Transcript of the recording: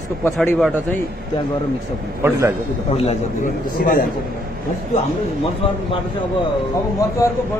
यसको पछाडिबाट चाहिँ त्यहाँ गएर मिक्सअप हुन्छ। फर्टिलाइजर। फर्टिलाइजर सिधै जान्छ। त्यो हाम्रो मर्चुवारबाट चाहिँ अब मर्चुवारको।